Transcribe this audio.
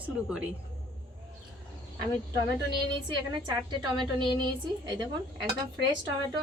শুরু করি। আমি টমেটো নিয়ে নিয়েছি, এখানে 4টে টমেটো নিয়ে নিয়েছি। এই দেখুন একদম ফ্রেশ টমেটো।